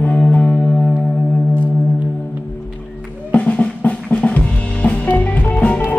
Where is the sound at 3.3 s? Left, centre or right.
Left.